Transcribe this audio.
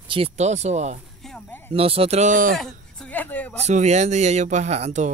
Chistoso, va. Nosotros subiendo y ellos bajando.